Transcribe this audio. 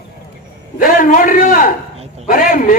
ಜರ ನೋಡ್ರಿ ನೀವು ಬರೇ.